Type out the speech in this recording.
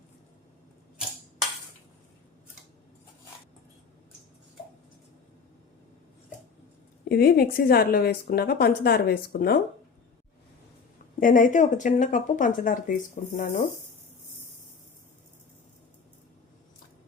ఇది మిక్సీ జార్లో వేసుకున్నాక పంచదార వేసుకుందాం. నేనైతే ఒక చిన్న కప్పు పంచదార తీసుకుంటున్నాను.